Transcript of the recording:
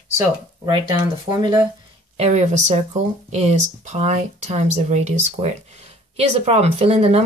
So write down the formula. Area of a circle is pi times the radius squared. Here's the problem. Fill in the